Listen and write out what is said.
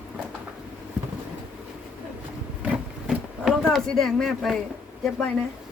เอารองเท้าสีแดงแม่ไปเก็บไว้นะ